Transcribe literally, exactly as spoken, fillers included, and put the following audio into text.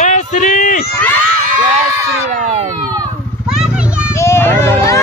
Jai Shri Jai Shri Ram.